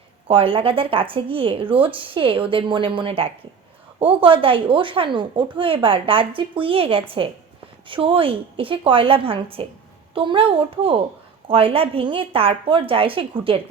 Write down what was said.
কয়লা গাদার কাছে গিয়ে রোজ সে ওদের মনে মনে ডাকে, ও গদাই, ও শানু, ওঠো এবার, রাত যে পুইয়ে গেছে। সই এসে কয়লা ভাঙছে, তোমরাও ওঠো, কয়লা ভেঙে তারপর যায় সে ঘুঁটের।